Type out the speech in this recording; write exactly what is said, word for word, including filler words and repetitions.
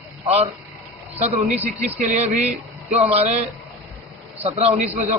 और सत्र उन्नीस इक्कीस के लिए भी जो हमारे सत्रह उन्नीस में जो।